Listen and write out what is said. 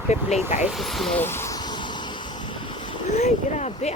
Pe-play tayo sa snow. Ay, grabe.